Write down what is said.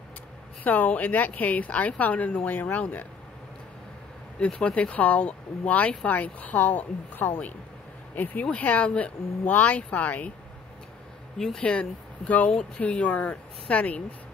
So in that case, I found a way around it. It's what they call Wi-Fi calling. If you have Wi-Fi, you can go to your settings.